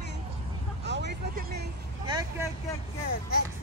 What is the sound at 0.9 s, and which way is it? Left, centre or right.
Speech, right.